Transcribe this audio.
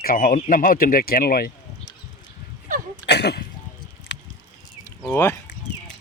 เขาเฮาน้ำเฮาจนได้แขนลอย โอ้ย